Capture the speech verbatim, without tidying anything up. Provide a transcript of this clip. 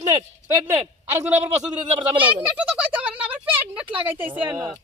Pregnant pregnant আরেকজন আবার বছর দিলে আবার ঝামেলা হবে। প্রেগনেন্ট তো কইতে পারেন, আবার প্রেগনেন্ট লাগাইতেছে।